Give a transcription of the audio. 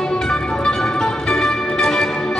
(no speech)